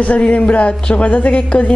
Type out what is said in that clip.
Salire in braccio, guardate che codina.